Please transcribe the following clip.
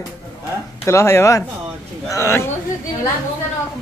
¿Ah? ¿Te lo vas a llevar? No, chingada. Ay.